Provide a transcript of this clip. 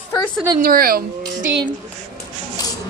Person in the room, Dean.